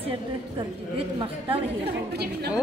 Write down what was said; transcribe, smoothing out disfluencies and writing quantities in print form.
Көрдүбүт, махтал эһиэхэ.